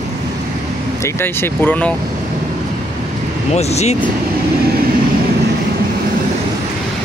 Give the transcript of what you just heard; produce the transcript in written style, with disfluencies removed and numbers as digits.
এইটাই সেই পুরনো মসজিদ।